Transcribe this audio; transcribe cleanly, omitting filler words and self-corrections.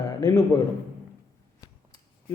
நின்று போயிடும்.